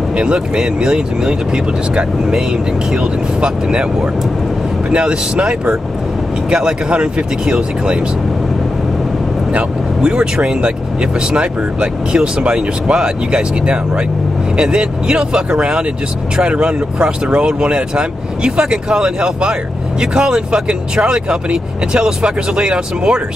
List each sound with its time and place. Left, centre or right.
0.1 s speech: centre
9.5 s speech: centre